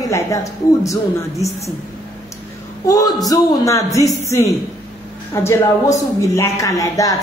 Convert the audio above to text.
Like that. Who do una this thing? Who do una this thing? Angela Nwosu, we like her like that.